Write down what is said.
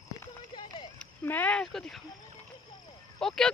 मैं इसको दिखाऊं। ओके।